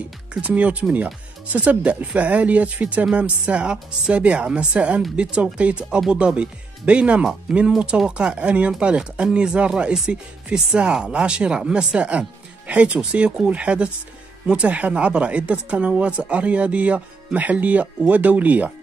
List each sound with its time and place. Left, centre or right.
0.4 s speech: right
7.5 s speech: centre
8.1 s speech: right